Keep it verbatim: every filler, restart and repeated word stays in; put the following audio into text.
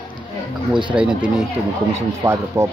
ក្មួយស្រីនៅទីនេះទូបង្គំសូមថ្វាយព្រះពរ។